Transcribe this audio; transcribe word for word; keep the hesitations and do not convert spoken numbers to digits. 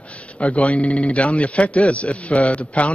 are going down. The effect is if uh, the pound